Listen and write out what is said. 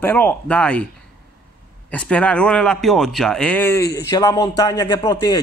Però dai, e sperare, ora è la pioggia e c'è la montagna che protegge.